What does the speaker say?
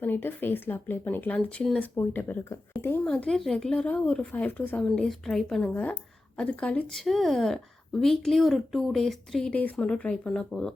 பண்ணிவிட்டு ஃபேஸில் அப்ளை பண்ணிக்கலாம், அந்த சில்னஸ் போயிட்ட பிறகு. இதே மாதிரி ரெகுலராக ஒரு 5 to 7 days try பண்ணுங்கள். அது கழித்து வீக்லி ஒரு 2 டேஸ் 3 டேஸ் மட்டும் ட்ரை பண்ணால் போதும்.